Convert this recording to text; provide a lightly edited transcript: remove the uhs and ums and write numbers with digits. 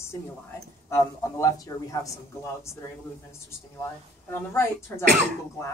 Stimuli. On the left here, we have some gloves that are able to administer stimuli. And on the right, turns out Google Glass.